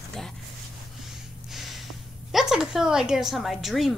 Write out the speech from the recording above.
That's like a feeling I get inside my dream.